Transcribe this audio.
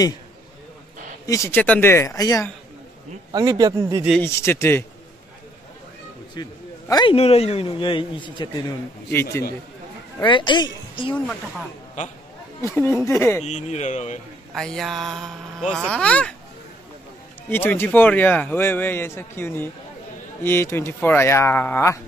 E18-ande, aya. Angni biapnide E18-de. Ai, ino, ino, ino, ya, E18-de non, 18-de. Ai, iun man·taka. Ha? Ininde. Ini rara we. Aya. E24 ya. We, we, ya, sakiuni. E24, aya.